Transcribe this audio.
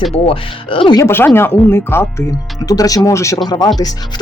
Бо ну, є бажання уникати. Тут, до речі, може ще програватись.